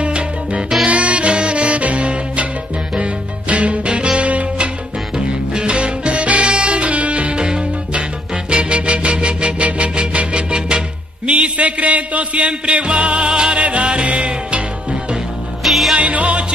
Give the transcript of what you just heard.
Mi secreto siempre guardaré, día y noche.